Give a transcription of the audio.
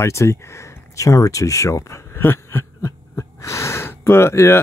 Charity shop. But yeah,